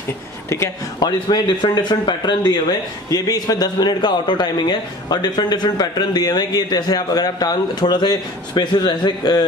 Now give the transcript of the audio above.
ठीक है। और इसमें different different pattern दिए हुए हैं, ये भी इसमें 10 मिनट का ऑटो टाइमिंग है और different different pattern दिए हुए हैं कि जैसे आप अगर आप टांग थोड़ा सा स्पेसेस ऐसे।